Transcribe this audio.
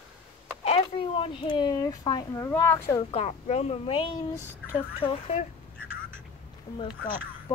Everyone here fighting The Rock. So we've got Roman Reigns, Tough Talker, and we've got